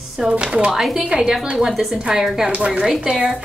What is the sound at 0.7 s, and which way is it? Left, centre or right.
Child singing, centre.